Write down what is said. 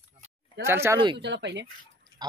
चल, चालू है। चला पहले।